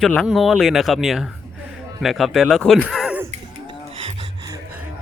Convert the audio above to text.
จนหลังงอเลยนะครับเนี่ย นะครับ แต่ละคน